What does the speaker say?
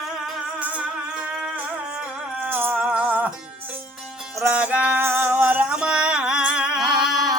Raghava Rama.